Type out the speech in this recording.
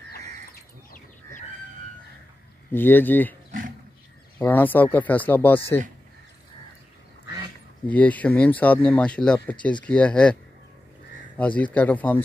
ये जी राणा साहब का फैसलाबाद से, ये शमीम साहब ने माशाल्लाह परचेज़ किया है अजीज़ कैटल फार्म।